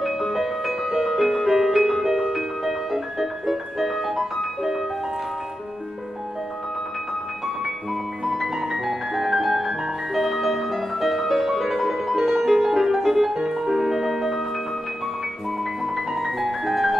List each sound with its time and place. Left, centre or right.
0.0 s music: centre
8.5 s music: centre
15.8 s music: centre